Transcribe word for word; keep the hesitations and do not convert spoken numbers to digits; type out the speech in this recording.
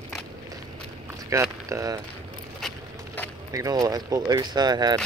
It's got, uh, like, no last bolt we saw it had.